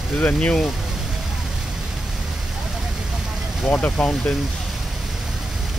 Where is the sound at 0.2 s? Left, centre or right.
Left.